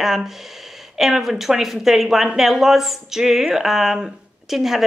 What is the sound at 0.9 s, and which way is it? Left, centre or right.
A woman's voice, centre.